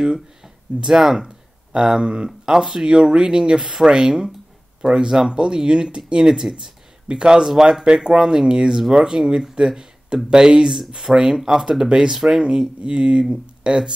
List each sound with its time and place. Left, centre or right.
0.9 s speech: centre
3.0 s speech: right
7.4 s speech: centre
7.8 s speech: right
8.2 s speech: centre
9.6 s speech: right
10.1 s speech: right